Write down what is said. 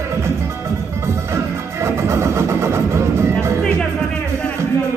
Las chicas también están aquí hoy.